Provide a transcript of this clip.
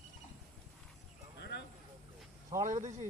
সকালে দিছি।